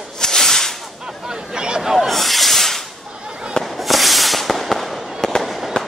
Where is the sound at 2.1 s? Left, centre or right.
Centre.